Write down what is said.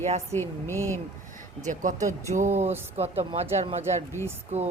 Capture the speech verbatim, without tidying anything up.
ইয়াসিন, মিম, যে কত জোস, কত মজার মজার বিস্কুট।